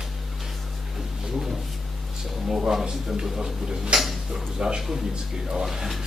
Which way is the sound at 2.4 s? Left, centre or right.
Centre.